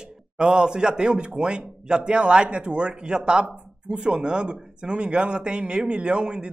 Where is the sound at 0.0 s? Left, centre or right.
Right.